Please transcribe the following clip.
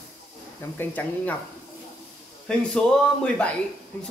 Năm cánh trắng như ngọc. Hình số 17, hình số.